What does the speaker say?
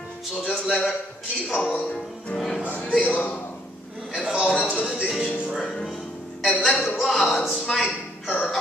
So just let her keep on, Balaam, and fall into the ditch. And let the rod smite her.